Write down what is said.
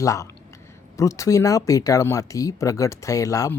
પૃથ્વીના પેટાળમાંથી પ્રગટ થયેલા.